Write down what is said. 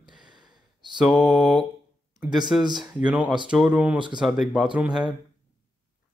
So this is a store room, उसके साथ एक बाथरूम है।